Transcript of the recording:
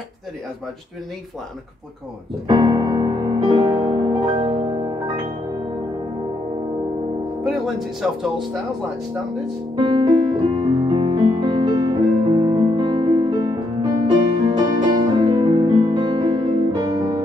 That it has by just doing an E flat and a couple of chords. But it lends itself to all styles like standards.